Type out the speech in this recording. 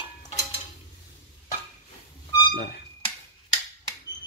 Đây.